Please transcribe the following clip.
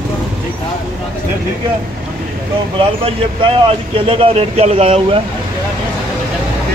ठीक है। तो बिलाल भाई ये बताएं आज केले का रेट क्या लगाया हुआ है?